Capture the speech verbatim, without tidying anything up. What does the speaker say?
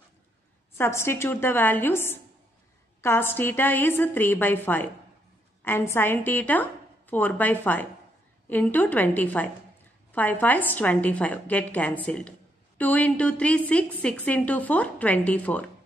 Substitute the values. Cos theta is three by five and sin theta four by five into twenty-five. five fives twenty-five get cancelled. two into three six, six into four twenty-four.